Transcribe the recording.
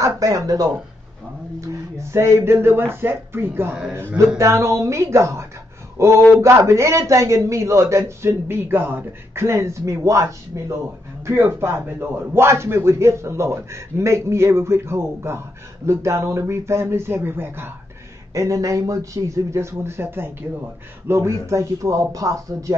Family, Lord. Save, deliver, and set free, God. Amen. Look down on me, God. Oh, God, but anything in me, Lord, that shouldn't be, God. Cleanse me, wash me, Lord. Purify me, Lord. Wash me with hyssop, Lord. Make me every whit whole, God. Look down on the Reed families everywhere, God. In the name of Jesus, we just want to say thank you, Lord. Lord, we thank you for Apostle J.